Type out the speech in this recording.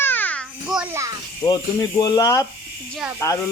গোলাপ। ও, তুমি গোলাপ। জবা। আর।